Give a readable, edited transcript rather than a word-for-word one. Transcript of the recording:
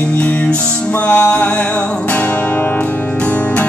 You smile.